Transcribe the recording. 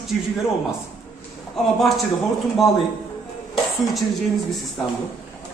Civcivleri olmaz. Ama bahçede hortum bağlayıp su içireceğiniz bir sistem bu.